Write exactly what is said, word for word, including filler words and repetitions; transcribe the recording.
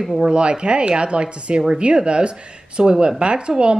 People were like, hey, I'd like to see a review of those. So we went back to Walmart.